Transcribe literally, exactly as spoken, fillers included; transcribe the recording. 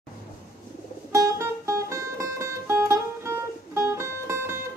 (no speech)